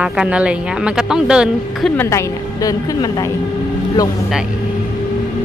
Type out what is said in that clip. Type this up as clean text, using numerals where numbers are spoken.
กันอะไรเงี้ยมันก็ต้องเดินขึ้นบันไดเนี่ยเดินขึ้นบันได ลงบันได